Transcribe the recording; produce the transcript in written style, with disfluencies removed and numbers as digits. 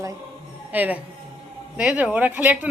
এই দেখো, দেখেছো, ওরা খালি একটা।